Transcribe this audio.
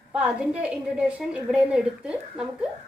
അപ്പോൾ അതിന്റെ ഇൻഡന്റേഷൻ ഇവിടെ നിന്ന് എടുത്ത് നമുക്ക്